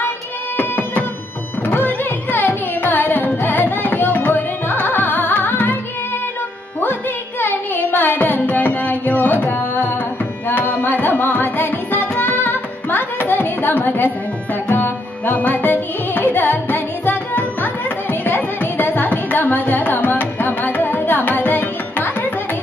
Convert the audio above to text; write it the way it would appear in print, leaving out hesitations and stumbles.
ஏலும் உதிக்கனி மறந்தனையோ ஒரு நாள் ஏலும் உதிக்கனி மறந்தனையோ க மத மாதனி சகா மகசனி த மகசனி சகா கமதனி த தனி சக மகசனி ரசனி த சனி த மத கம கமத கமதனி மகசனி.